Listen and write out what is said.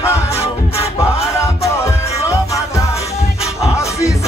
Mano para poderlo matar. Así.